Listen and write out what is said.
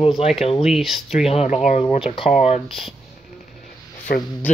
Was like at least $300 worth of cards for